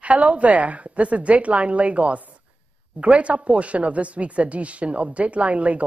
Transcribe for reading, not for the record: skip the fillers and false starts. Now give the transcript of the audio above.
Hello there, this is Dateline Lagos. Greater portion of this week's edition of Dateline Lagos.